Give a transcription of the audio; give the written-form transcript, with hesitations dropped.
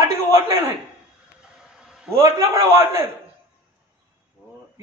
వాటికి ఓట్లేనాయి, ఓట్లు కూడా ఓట్లేదు.